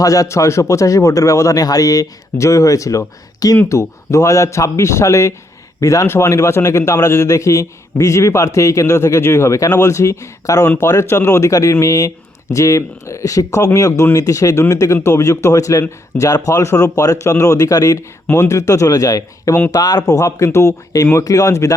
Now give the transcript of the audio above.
685 ভোটের ব্যবধানে হারিয়ে জয়ী হয়েছিল। কিন্তু 2026 সালে বিধানসভা নির্বাচনে কিন্তু আমরা যদি দেখি, বিজেপি প্রার্থী এই কেন্দ্র থেকে জয়ী হবে। কেন বলছি? কারণ পরেশচন্দ্র অধিকারীর মেয়ে যে শিক্ষক নিয়োগ দুর্নীতি, সেই দুর্নীতি কিন্তু অভিযুক্ত হয়েছিলেন, যার ফলস্বরূপ পরেশচন্দ্র অধিকারীর মন্ত্রিত্ব চলে যায় এবং তার প্রভাব কিন্তু এই মেখলিগঞ্জ বিধান।